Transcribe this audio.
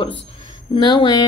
Não é.